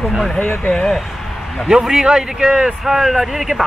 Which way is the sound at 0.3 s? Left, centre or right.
Centre.